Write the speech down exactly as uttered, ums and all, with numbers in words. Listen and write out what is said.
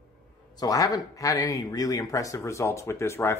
So I haven't had any really impressive results with this rifle.